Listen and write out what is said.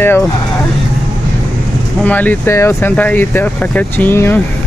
Vamos ali, Theo. Senta aí, Theo. Fica quietinho.